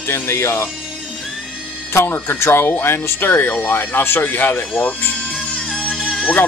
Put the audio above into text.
In the toner control and the Stereolite, and I'll show you how that works. We're going